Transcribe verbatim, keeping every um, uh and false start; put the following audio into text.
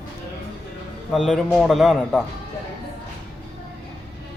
നല്ലൊരു മോഡലാണ് കേട്ടോ.